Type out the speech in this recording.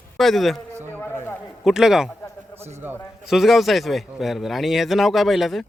काय तुझं? कुठलं गाव? सुसगावचं आहेस वय? बरं बरं. आणि ह्याचं नाव काय बैलाचं?